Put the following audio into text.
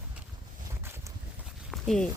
Hi.